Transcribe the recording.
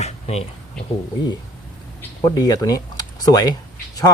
นี่โอ้โห โคตรดีอ่ะตัวนี้ สวย